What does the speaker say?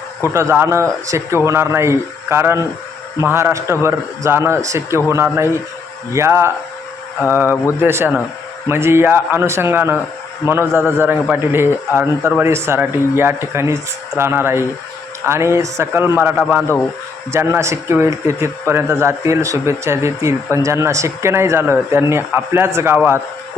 कुठं जाणं शक्य होणार नाही, कारण महाराष्ट्रभर जाणं शक्य होणार नाही. या उद्देशानं म्हणजे या अनुषंगानं मनोजदादा जरांगे पाटील हे अंतरवाली सराटी या ठिकाणीच राहणार आहे आणि सकल मराठा बांधव ज्यांना शक्य होईल ते तिथपर्यंत जातील, शुभेच्छा देतील, पण ज्यांना शक्य नाही झालं त्यांनी आपल्याच गावात.